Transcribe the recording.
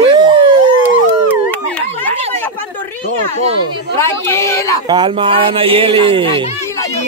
Todo, todo. Tranquila. Calma, Nayeli.